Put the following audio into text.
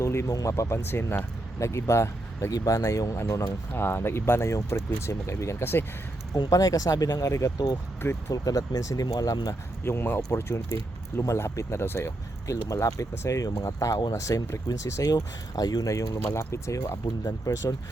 Slowly mong mapapansin na nag-iba na yung frequency mo, kaibigan. Kasi kung panay ka sabi ng arigato, grateful ka, that means hindi mo alam na yung mga opportunity lumalapit na daw sa'yo. Okay, lumalapit na sa'yo yung mga tao na same frequency sa'yo, ayun na yung lumalapit sa'yo, abundant person.